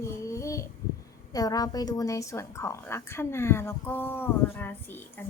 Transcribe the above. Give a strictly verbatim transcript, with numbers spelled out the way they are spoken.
นี้ เดี๋ยวเราไปดูในส่วนของลัคนาแล้วก็ราศีกัน